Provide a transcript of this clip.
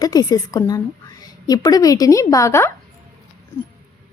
తీసేసుకున్నాను. ఇప్పుడు వీటిని బాగా